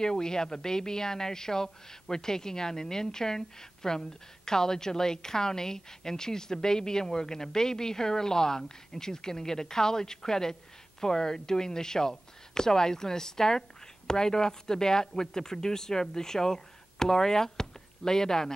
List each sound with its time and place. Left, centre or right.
0.0 s a woman's voice: left